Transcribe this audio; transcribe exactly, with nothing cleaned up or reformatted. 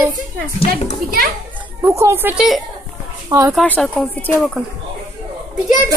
Bir gel. Bu konfeti arkadaşlar, konfetiye bakın. Bir gel.